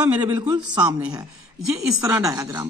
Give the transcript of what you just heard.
मेरे बिल्कुल सामने है। ये इस तरह डायाग्राम।